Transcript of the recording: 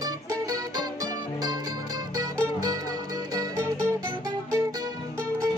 (no speech)